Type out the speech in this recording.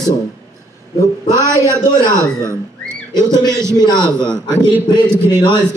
Meu pai adorava. Eu também admirava aquele preto que nem nós.